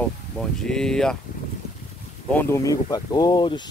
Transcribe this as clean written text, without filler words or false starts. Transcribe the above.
Bom dia. Bom domingo para todos.